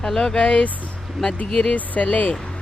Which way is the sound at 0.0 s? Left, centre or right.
Centre.